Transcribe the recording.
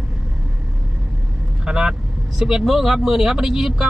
ขนาด 11 โมงครับ มื้อนี้ครับ วันที่ 29